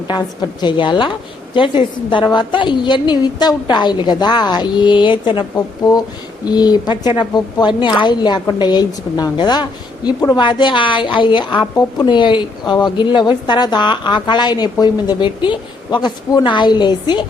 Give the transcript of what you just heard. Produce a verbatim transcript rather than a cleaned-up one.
Transfer చేయాలా. చేసేసిన తర్వాత ఇవన్నీ వితౌట్ ఆయిల్ కదా, ఈ వేసిన పప్పు, ఈ పచ్చెనపప్పు అన్నీ ఆయిల్ లేకుండా వేయించుకున్నాం కదా. ఇప్పుడు అదే ఆ పప్పుని గిన్నెలో పోసి తర్వాత ఆ కళాయిని పొయ్యి మీద పెట్టి ఒక స్పూన్ ఆయిల్ వేసి.